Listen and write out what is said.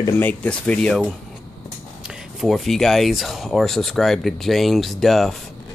To make this video for if you guys are subscribed to James Duff.